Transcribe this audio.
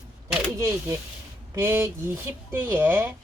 자, 이게 이제 120대에.